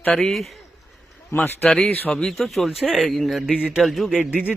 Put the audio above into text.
ডাক্তারি মাস্টারি সবই তো চলছে, ডিজিটাল যুগ। এই ডিজিটাল।